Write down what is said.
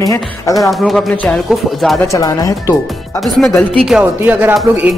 है अगर आप लोगों को अपने चैनल को ज़्यादा चलाना है तो। अब इसमें गलती क्या होती है, अगर आप लोग एक